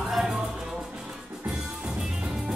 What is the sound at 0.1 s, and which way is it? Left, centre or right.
Music, centre.